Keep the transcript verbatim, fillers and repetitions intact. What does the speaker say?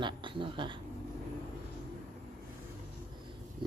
ละเนาะค่ะ